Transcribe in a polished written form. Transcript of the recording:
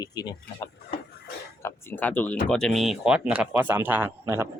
อีกทีหนึงนะครับ ครับสินค้าตัวอื่นก็จะมีคอร์สนะครับคอร์สสามทางนะครับ